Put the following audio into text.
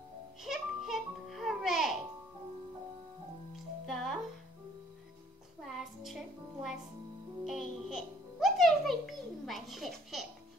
Hip, hip, hooray! The class trip was a hit. What do they mean by hip, hip?